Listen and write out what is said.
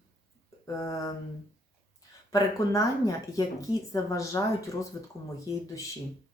переконання, які заважають розвитку моєї душі.